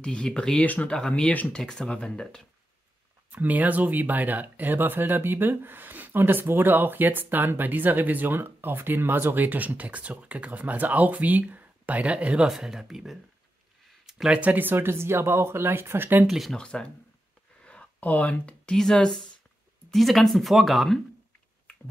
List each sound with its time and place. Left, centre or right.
0.0 s speech: centre
3.3 s speech: right
16.3 s speech: centre
16.5 s speech: centre